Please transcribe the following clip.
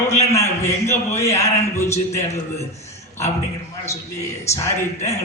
நான் இப்போ எங்கே போய் யாரான்னு போய் தேடுறது அப்படிங்கிற மாதிரி சொல்லி சாரிட்டேன்.